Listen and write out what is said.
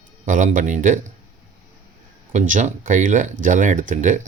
வலம் பண்ணிட்டு கொஞ்சம் கையில் ஜலம் எடுத்துட்டு.